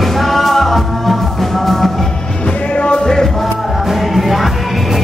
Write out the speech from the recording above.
Quiero para.